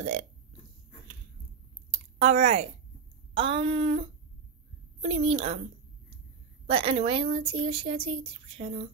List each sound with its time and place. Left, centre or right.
0.0 s speech: right
1.9 s a sound: right
3.3 s speech: right
5.0 s speech: right
6.7 s speech: right